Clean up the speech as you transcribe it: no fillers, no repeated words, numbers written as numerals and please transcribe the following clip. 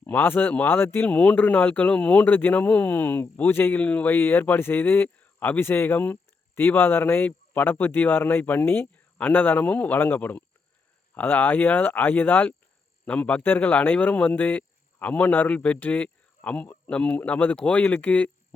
மாதத்தில் 3 நாட்களும் 3 தினமும் பூஜைகள் ஏற்பாடு செய்து அபிஷேகம், தீபாராதனை, படப்பு தீபாராதனை பண்ணி அன்னதானமும் வழங்கப்படும். அது ஆகியதால் நம் பக்தர்கள் அனைவரும் வந்து அம்மன் அருள் பெற்று நமது கோயிலுக்கு.